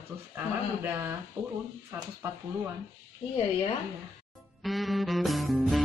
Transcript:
Sekarang udah turun 140-an. Iya ya. Iya.